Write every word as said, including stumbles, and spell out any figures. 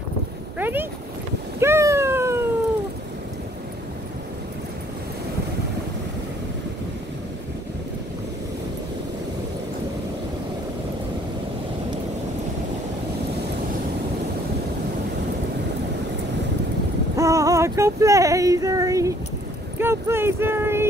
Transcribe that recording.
Ready? Go! Oh, go play, Zuri. Go play, Zuri.